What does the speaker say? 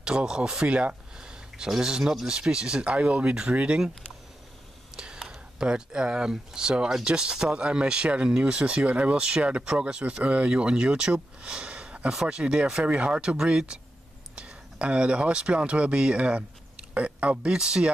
Trochophila. So this is not the species that I will be breeding. But so I just thought I may share the news with you, and I will share the progress with you on YouTube. Unfortunately, they are very hard to breed. The host plant will be Albizia.